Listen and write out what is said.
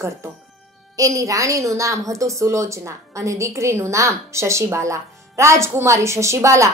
કરતો. એની રાણીનું નામ હતું સુલોચના અને દીકરીનું નામ શશીબાલા. રાજકુમારી શશીબાલા.